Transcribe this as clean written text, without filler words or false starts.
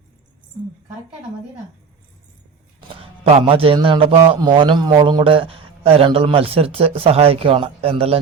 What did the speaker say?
കറക്റ്റാടാ, മതിയടാ. അപ്പോൾ അമ്മ ചെയ്യുന്ന കണ്ടപ്പോൾ മോനും മോളും കൂടെ രണ്ടാളും മത്സരിച്ച് സഹായിക്കുവാണ്. എന്തെല്ലാം.